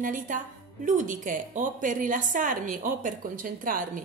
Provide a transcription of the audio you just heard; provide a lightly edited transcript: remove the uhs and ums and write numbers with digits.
Finalità ludiche o per rilassarmi o per concentrarmi.